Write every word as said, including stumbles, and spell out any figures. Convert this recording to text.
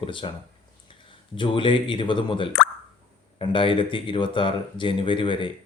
കുറിച്ചാണ്. ജൂലൈ ഇരുപത് മുതൽ രണ്ടായിരത്തി ഇരുപത്തി ആറ് ജനുവരി വരെ.